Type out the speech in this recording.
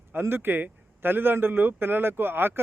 అందుకే తల్లిదండ్రులు పిల్లలకు.